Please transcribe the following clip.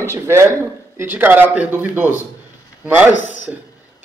Velho e de caráter duvidoso. Mas.